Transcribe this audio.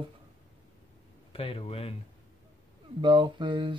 Pay to win. Belfast.